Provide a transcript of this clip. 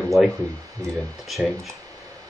Likely even to change.